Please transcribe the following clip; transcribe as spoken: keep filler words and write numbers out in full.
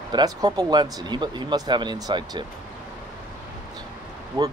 But ask Corporal Lenson, he, he must have an inside tip. We're